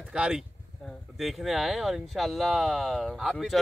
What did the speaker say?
कारी देखने आए और इंशाअल्लाह।